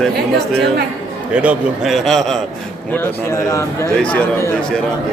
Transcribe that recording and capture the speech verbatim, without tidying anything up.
નમસ્તે. Head of મોટા નાના. જય સિયારામ, જય સિયારામ.